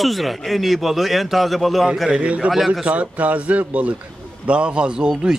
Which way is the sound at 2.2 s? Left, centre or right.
Right.